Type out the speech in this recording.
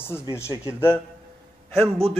Bir şekilde hem bu